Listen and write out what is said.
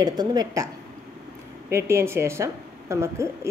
എടുത്തൊന്ന് വെട്ടാം. വെട്ടിയതിന് ശേഷം നമുക്ക്.